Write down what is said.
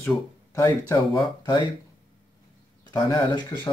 طايب حتى هو طايب، قطعناه على شكل.